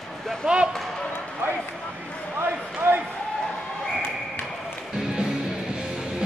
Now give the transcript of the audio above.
Step up! Ice! Ice! Ice!